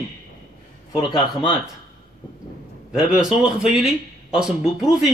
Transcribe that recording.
Voor elkaar gemaakt. We hebben sommigen van jullie als een beproeving.